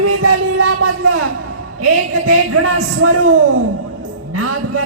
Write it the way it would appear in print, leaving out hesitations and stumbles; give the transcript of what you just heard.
विविध लीलामधलं एक देखणं स्वरूप नाद.